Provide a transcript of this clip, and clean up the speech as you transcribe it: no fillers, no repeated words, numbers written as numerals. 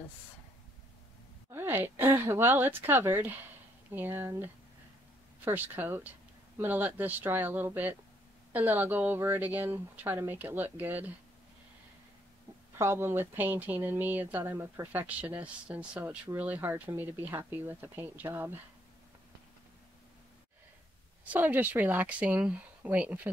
All right, well, it's covered, and first coat. I'm going to let this dry a little bit, and then I'll go over it again, try to make it look good. Problem with painting and me is that I'm a perfectionist, and so it's really hard for me to be happy with a paint job. So I'm just relaxing, waiting for